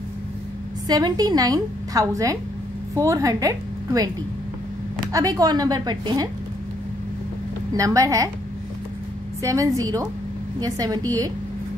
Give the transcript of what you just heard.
79,420। अब एक और नंबर पढ़ते हैं। नंबर है 70 या 78।